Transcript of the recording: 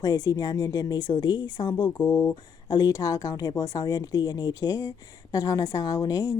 ဖွဲ့အစည်းများမြင့်တင်မေဆိုသည့်ဆောင်ပုဒ်ကိုအလေးထားအကောင်အထည်ဖော်ဆောင်ရွက်သည့်အနေဖြင့်2025ခုနှစ်။